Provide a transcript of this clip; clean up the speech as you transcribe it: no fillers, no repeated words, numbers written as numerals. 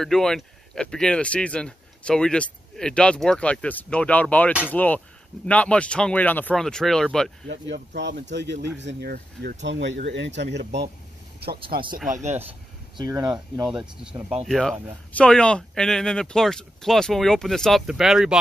Doing at the beginning of the season. So it does work like this, no doubt about it. It's just a little, not much tongue weight on the front of the trailer, but. Yep, you have a problem until you get leaves in here. Your tongue weight, anytime you hit a bump, the truck's kind of sitting like this. So you're gonna, you know, that's just gonna bounce up on you. So, you know, and then the plus when we open this up, the battery box.